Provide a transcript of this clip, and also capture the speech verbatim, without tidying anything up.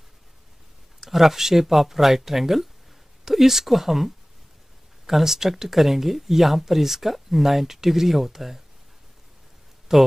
Rough shape of right triangle. तो इसको हम कंस्ट्रक्ट करेंगे। यहाँ पर इसका नब्बे डिग्री होता है। तो।